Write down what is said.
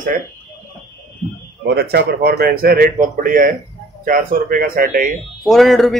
है, बहुत अच्छा परफॉर्मेंस है, रेट बहुत बढ़िया है, 400 रुपये का सेट है ये। 400 रुपीज।